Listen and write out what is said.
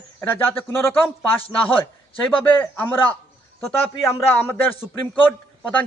এটা যাতে কোনো রকম পাশ না হয়। সেইভাবে আমরা তথাপি আমরা আমাদের সুপ্রিম কোর্ট প্রধান।